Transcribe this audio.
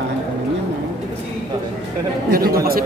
Ganun ha. Ganun kasi.